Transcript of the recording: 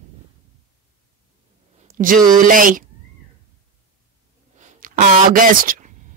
July, August.